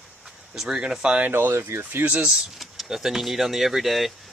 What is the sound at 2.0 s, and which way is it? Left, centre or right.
Speech, right.